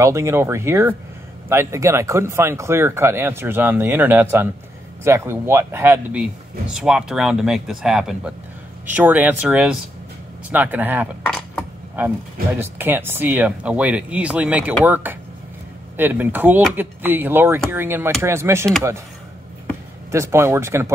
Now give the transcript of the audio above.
Welding it over here. Again, I couldn't find clear-cut answers on the internets on exactly what had to be swapped around to make this happen, but short answer is it's not going to happen. I just can't see a way to easily make it work. It'd have been cool to get the lower gearing in my transmission, but at this point we're just going to put